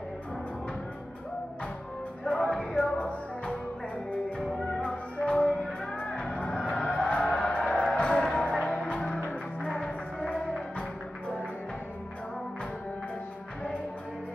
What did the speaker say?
Tokyo say, let me hear you say. It ain't good, it's nasty, but it ain't no good unless you play with it.